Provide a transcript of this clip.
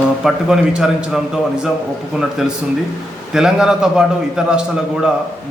పట్టుకొని విచారించడంతో నిజం ఒప్పుకున్నట్టు తెలుస్తుంది. తెలంగాణతో పాటు ఇతర రాష్ట్రాలకు కూడా.